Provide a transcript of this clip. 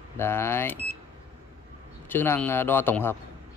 Đấy. Chức năng đo tổng hợp.